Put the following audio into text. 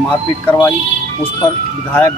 मारपीट करवाई, उस पर विधायक।